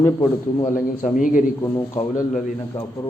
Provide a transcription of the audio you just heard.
സാമ്യപ്പെടുത്തുന്നു അല്ലെങ്കിൽ സമീകരിക്കുന്നു. ഖൗലല്ലദീന കഫറു.